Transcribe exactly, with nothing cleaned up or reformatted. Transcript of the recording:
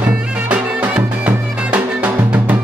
(no speech)